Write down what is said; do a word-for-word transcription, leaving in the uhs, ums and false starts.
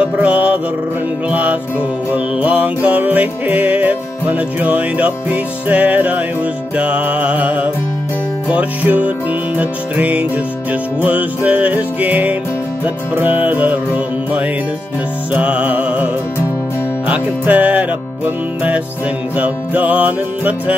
A brother in Glasgow with long curly hair, when I joined up he said I was daft. For shooting at strangers just wasnae his game, that brother o' mine isnae soft. I can fed up with mess things I've done in my time.